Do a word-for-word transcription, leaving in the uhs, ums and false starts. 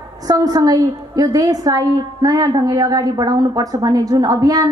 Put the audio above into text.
सँगसँगै यो देशलाई नयाँ ढङ्गले अगाडि बढाउनुपर्छ भन्ने जुन अभियान।